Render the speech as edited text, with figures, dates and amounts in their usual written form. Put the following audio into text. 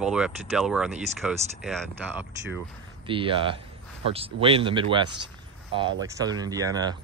All the way up to Delaware on the East Coast and up to the parts way in the Midwest, like southern Indiana.